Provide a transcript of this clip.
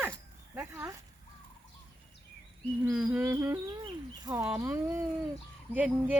กนะคะ หอม เย็นเย็น